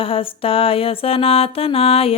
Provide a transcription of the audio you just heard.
ಹಸ್ತಾಯ ಸನಾತನಾಯ.